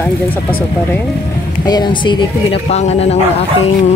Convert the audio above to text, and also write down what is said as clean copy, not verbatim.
Andyan sa paso pa rin. Ayan ang sili ko, binapangan na ng aking